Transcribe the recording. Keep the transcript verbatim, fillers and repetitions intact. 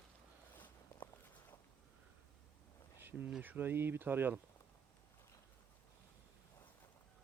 Şimdi şurayı iyi bir tarayalım.